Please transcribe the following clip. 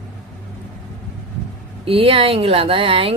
ഈ ആംഗിൾ, അതായത്.